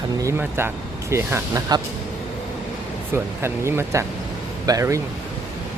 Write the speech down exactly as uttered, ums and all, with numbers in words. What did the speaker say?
คันนี้มาจากเคหะนะครับ ส่วนคันนี้มาจาก แบริ่ง